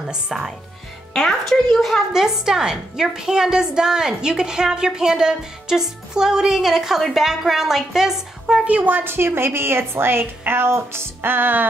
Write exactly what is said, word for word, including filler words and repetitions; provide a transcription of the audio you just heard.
The side. After you have this done, your panda's done. You could have your panda just floating in a colored background like this, or if you want to, maybe it's like out, um,